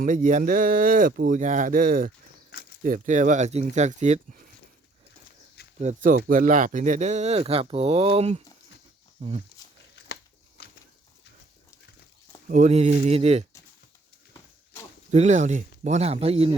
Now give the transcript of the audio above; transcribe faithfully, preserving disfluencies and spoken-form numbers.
ไม่เยียนเด้อปู่ย่าเด้อ เจ็บเทว่าจริงศักดิ์สิทธิ์ เปิดโศกเปิดลาภให้เนี่ยเด้อครับผม อืม โอ้นี่นี่นี่นี่ ถึงแล้วนี่บ่อน้ำพระอินทร์.